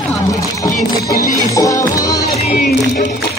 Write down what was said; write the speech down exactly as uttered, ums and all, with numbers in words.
राम जी की निकली सवारी।